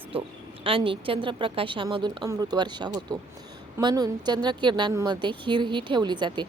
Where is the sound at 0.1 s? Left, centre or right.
Right.